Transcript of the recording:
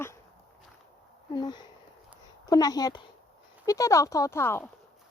นั่นนะ พุ้นน่ะเห็ด มีแต่ดอกเฒ่าๆ